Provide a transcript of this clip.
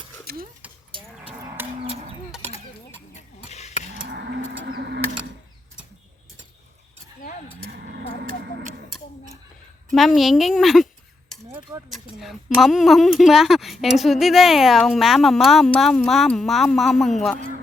Ma'am எங்கேங்க ma'am? மம் மம் ma'am. எங்கள் சுற்றி தான் அவங்க மேம் அம்மா அம்மா அம்மா அம்மா மாமாங்குவா.